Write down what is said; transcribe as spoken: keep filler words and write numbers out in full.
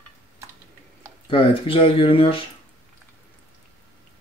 Gayet güzel görünüyor.